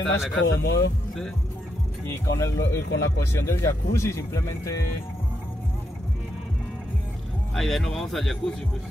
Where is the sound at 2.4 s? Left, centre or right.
Left.